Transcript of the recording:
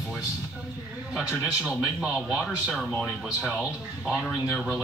Voice. A traditional Mi'kmaq water ceremony was held, honoring their